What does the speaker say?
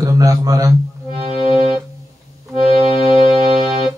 Kanunna हमारा।